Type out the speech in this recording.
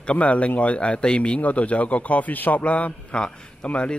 咁啊，另外地面嗰度就有個 coffee shop 啦，嚇。咁啊呢。